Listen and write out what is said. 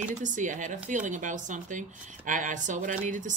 Needed to see. I had a feeling about something. I saw what I needed to